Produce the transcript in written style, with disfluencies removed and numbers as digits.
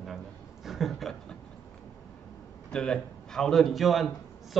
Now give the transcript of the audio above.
难的，对不对？好的，你就按。